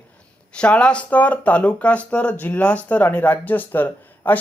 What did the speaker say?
शाळा स्तर, तालुका स्तर, जिल्हा स्तर आणि राज्यस्तर.